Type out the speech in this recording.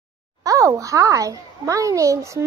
Oh, hi. My name's